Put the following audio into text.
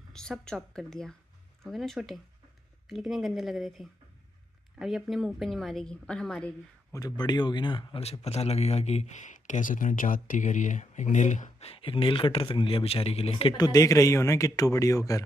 सब चॉप कर दिया, हो गए ना छोटे, पहले कितने गंदे लग रहे थे। अब ये अपने मुंह पे नहीं मारेगी और हमारे भी। वो जब बड़ी होगी ना और उसे पता लगेगा कि कैसे तूने जाती करी है। एक नेल कटर तक नहीं लिया बेचारी के लिए। किट्टू देख रही हो ना, किट्टू बड़ी होकर।